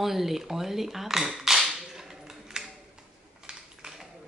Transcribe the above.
Only, only other.